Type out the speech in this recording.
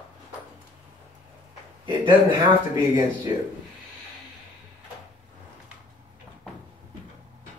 It doesn't have to be against you.